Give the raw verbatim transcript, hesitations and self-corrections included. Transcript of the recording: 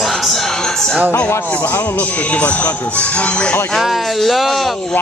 Oh, I don't watch too much. I don't listen to too much country. I like I love.